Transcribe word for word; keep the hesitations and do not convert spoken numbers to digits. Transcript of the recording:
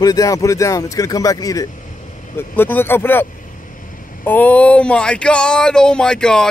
Put it down, put it down. It's gonna come back and eat it. Look, look, look, open up. Oh my God, oh my God.